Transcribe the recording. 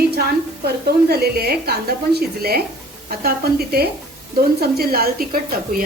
छान परतवून झालेली आहे, कांदा पण शिजलाय. आता आपण तिथे 2 चमचे लाल तिखट टाकूया.